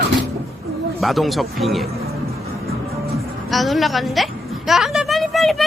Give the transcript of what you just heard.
마동석 빙의. 안 올라가는데? 야, 한다, 빨리 빨리 빨리.